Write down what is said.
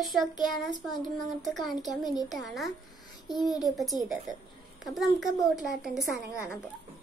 ഒക്കെയാണ് സ്പോഞ്ചും അങ്ങനത്തെ കാണിക്കാൻ വേണ്ടിയിട്ടാണ് ഈ വീഡിയോ ഇപ്പോൾ ചെയ്തത്. അപ്പോൾ നമുക്ക് ബോട്ടിൽ ആർട്ടിന്റെ സാധനങ്ങൾ കാണാൻ പോകാം.